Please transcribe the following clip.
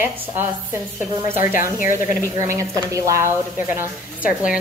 Since the groomers are down here, they're going to be grooming. It's going to be loud. They're going to start blaring.